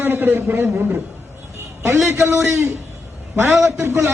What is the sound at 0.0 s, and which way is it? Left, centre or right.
A man's voice, right.